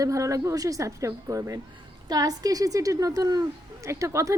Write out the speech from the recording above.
ভালো লাগবে অবশ্যই সাবস্ক্রাইব করবেন। তো আজকে এসেছি একটি নতুন একটা কথা।